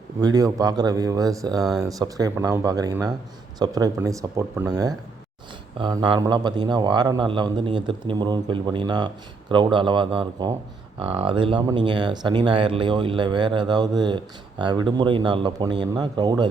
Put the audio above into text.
Video பார்க்குற viewers subscribe பண்ணாமல் பார்க்குறீங்கன்னா சப்ஸ்கிரைப் பண்ணி சப்போர்ட் பண்ணுங்கள். நார்மலாக பார்த்தீங்கன்னா வார நாளில் வந்து நீங்கள் திருத்தணி முருகன் கோயில் போனீங்கன்னா க்ரௌடு அளவாக தான் இருக்கும். அது இல்லாமல் நீங்கள் சனி ஞாயிறுலையோ இல்லை வேறு ஏதாவது விடுமுறை நாளில் போனீங்கன்னா க்ரௌடு.